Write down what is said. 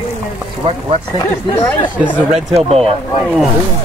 So what snake is this? This is a red-tailed boa.